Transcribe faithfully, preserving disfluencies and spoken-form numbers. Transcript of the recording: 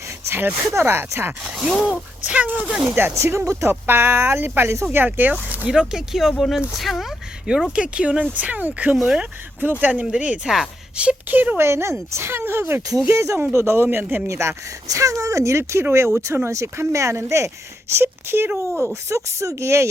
잘 크더라. 자, 요 창흙은 이제 지금부터 빨리빨리 소개할게요. 이렇게 키워보는 창, 요렇게 키우는 창금을 구독자님들이, 자, 십 킬로그램에는 창흙을 두 개 정도 넣으면 됩니다. 창흙은 일 킬로그램에 오천 원씩 판매하는데 십 킬로그램 쑥쑥이에